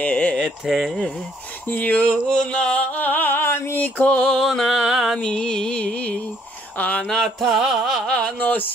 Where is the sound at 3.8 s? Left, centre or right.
Left.